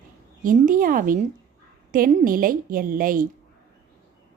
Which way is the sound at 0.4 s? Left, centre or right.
Right.